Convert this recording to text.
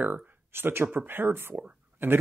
So that you're prepared for. And they